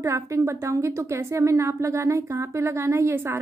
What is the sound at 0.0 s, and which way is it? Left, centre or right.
A woman's voice, right.